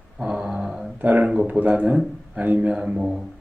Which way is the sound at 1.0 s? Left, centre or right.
Right.